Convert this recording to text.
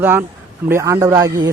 தான் நம்முடைய ஆண்டவராகிய.